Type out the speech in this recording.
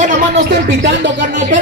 Nomás no estén pitando, carnal.